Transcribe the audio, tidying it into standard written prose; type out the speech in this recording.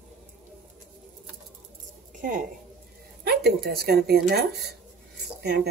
Okay, I think that's going to be enough. Now I'm